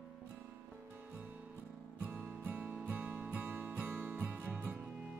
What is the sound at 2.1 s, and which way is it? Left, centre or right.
Music, right.